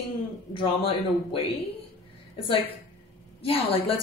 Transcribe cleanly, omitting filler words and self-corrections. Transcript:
Drama in a way. It's like, yeah, like let's